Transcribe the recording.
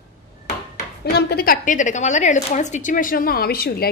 ഇനി നമുക്കിത് കട്ട് ചെയ്തെടുക്കാം. വളരെ എളുപ്പമാണ്, സ്റ്റിച്ച് മെഷീനൊന്നും ആവശ്യമില്ല.